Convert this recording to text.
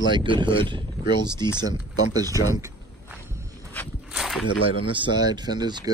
Light, good hood, grill's decent, bumper's junk. Good headlight on this side, fender's good.